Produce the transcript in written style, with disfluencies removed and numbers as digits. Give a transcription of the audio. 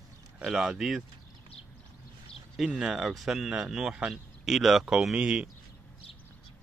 العزيز: إنا أرسلنا نوحا إلى قومه.